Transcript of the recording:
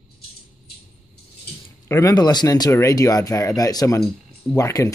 I remember listening to a radio advert about someone working